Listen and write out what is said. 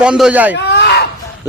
বন্ধ হয়ে যায়।